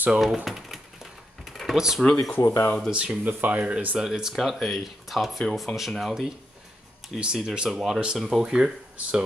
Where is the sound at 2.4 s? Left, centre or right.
Left.